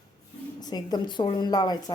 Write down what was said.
असं एकदम चोळून लावायचं.